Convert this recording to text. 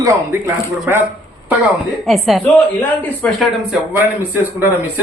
గా ఉంది, క్లాత్ కూడా మెత్తగా ఉంది. Yes, sir. So ఇలాంటి స్పెషల్ ఐటమ్స్ ఎవరైనా మిస్ చేసుకుంటారో మిస్.